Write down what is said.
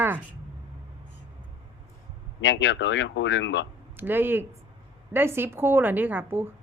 ยังเกี่ยวตัวยังคู่หนึ่งบ่ เหลืออีกได้ 10 คู่แล้วนี่ค่ะปู่